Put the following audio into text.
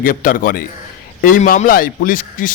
গ্রেপ্তার করে। এই মামলায় পুলিশ।